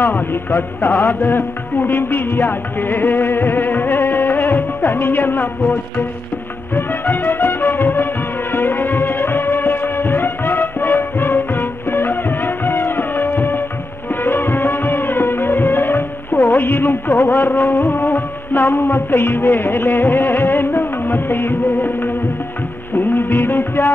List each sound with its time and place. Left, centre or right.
0.0 s music: left
6.7 s music: left